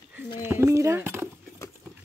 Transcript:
Mira.